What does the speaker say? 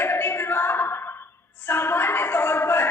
विवाह सामान्य तौर पर।